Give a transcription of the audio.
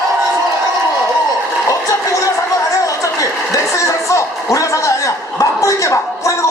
어차피 우리가 산 거 아니야. 어차피 넥슨이 샀어. 우리가 산 거 아니야. 막 뿌릴게, 막 뿌리는 거.